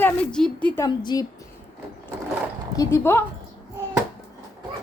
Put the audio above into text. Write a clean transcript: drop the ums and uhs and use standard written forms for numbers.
আমি জিপ দিতাম, জিপ। কি দিব?